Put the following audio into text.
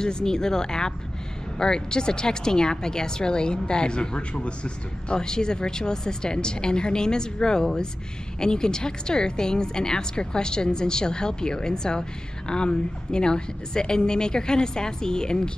This neat little app, or just a texting app, I guess, really. That she's a virtual assistant. Oh, she's a virtual assistant, and her name is Rose, and you can text her things and ask her questions, and she'll help you. And so, you know, and they make her kind of sassy and